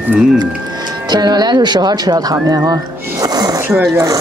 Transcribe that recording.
天凉凉就适合吃点汤面啊。吃点热。